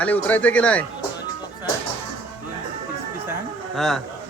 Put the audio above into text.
खाली उतरायचं की नाही? हा.